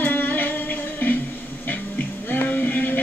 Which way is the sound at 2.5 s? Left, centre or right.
Left.